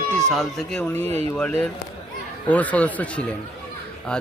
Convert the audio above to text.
সাল থেকে উনি এই ওয়ার্ডের পৌর সদস্য ছিলেন। আর